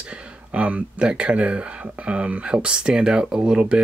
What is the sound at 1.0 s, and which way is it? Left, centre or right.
Speech, right.